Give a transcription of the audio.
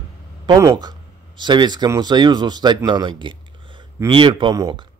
Помог Советскому Союзу встать на ноги. Мир помог.